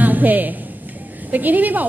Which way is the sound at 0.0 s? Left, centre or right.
Right.